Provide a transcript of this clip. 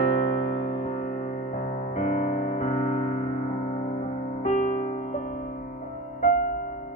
(no speech)